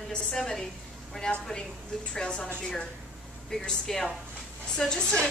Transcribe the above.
Yosemite, we're now putting loop trails on a bigger scale. So just sort of